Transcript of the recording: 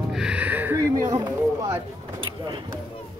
Premium spot.